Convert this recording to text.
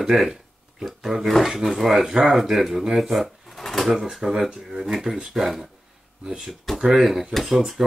Правда, его еще называют Жарделью, но это уже, так сказать, не принципиально. Значит, Украина, Херсонская.